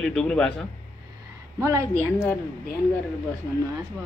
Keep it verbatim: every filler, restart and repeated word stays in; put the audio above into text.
डुब्नु भएको छ? मलाई ध्यान गरेर ध्यान गरेर बस भन्नु।